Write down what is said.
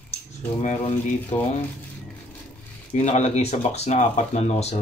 So meron ditong yung nakalagay sa box na apat na nozzle.